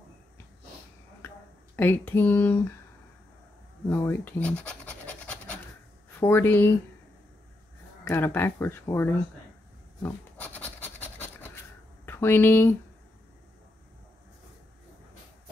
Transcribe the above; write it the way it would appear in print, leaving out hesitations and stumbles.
18, no 18, 40, got a backwards 40, no, 20.